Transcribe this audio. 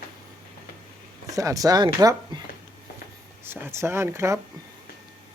สะอาดสะอ้านครับ สะอาดสะอ้านครับ